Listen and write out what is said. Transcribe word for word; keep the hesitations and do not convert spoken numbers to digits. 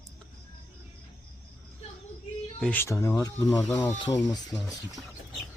beş tane var. Bunlardan altı olması lazım.